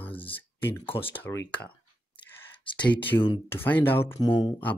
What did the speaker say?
In Costa Rica. Stay tuned to find out more.